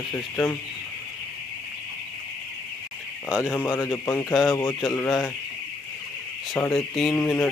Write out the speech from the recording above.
System. आज हमारा जो पंखा है वो चल रहा है 3.5 मिनट।